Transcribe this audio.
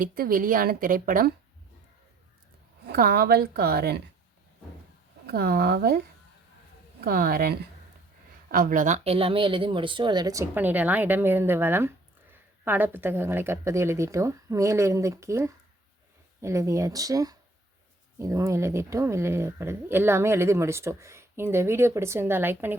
நடித்து வெளியான திரைப்படம் காவல்காரன். காவல்காரன். அவ்வளோதான். எல்லாமே எழுதி முடிச்சுட்டு ஒரு தடவை செக் பண்ணிடலாம். இடமிருந்து வலம், பாடப்புத்தகங்களை கற்பது எழுதிட்டோம். மேலிருந்து கீழ் எழுதியாச்சு. இதுவும் எழுதிட்டோம். வெளியிடப்படுது எல்லாமே எழுதி முடிச்சிட்டோம். இந்த வீடியோ பிடிச்சிருந்தா லைக் பண்ணி.